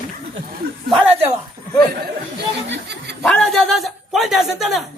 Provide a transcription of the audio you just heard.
பாலாஜாவா? பாலாஜா தான் police station தானே?